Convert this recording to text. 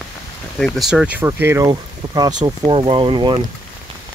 I think the search for Kato Picasso 4 1.